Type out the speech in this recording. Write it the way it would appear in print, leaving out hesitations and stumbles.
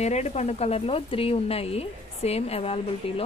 నేరేడు పండు కలర్లో 3 ఉన్నాయి సేమ్ అవైలబిలిటీలో.